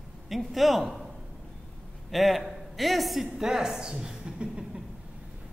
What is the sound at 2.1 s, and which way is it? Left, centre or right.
A man's voice, centre.